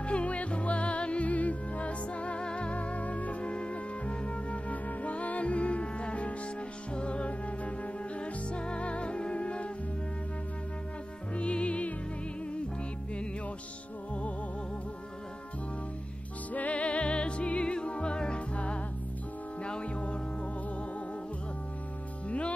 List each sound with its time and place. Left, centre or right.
0.0 s music: left
11.3 s music: left
16.5 s music: left